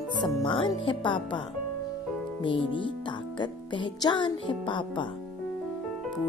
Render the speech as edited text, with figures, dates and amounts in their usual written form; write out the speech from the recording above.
सम्मान है पापा, मेरी ताकत पहचान है पापा।